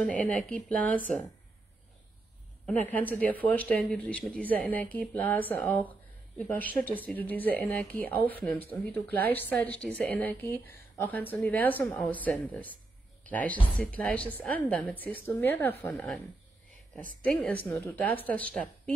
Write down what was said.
Eine Energieblase. Und dann kannst du dir vorstellen, wie du dich mit dieser Energieblase auch überschüttest, wie du diese Energie aufnimmst und wie du gleichzeitig diese Energie auch ans Universum aussendest. Gleiches zieht Gleiches an, damit ziehst du mehr davon an. Das Ding ist nur, du darfst das stabil